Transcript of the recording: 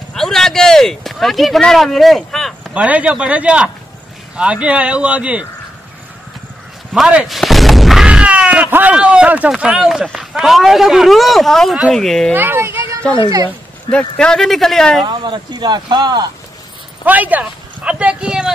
और आगे। कितना रहा मेरे? हाँ। बढ़े जा, बढ़े जा, आगे है, वो आगे। मारे। चल, चल, चल, चल। का हो गया गुरु? आउट हो गए। चल, हो गया। देख, ते आगे निकल आए। हाँ, हमारा अच्छी रखा। होइगा। अब देखिए।